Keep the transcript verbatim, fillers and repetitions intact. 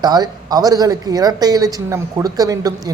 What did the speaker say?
அவர்களுக்கு இரட்டை இலை சின்னம் கொடுக்க வேண்டும்.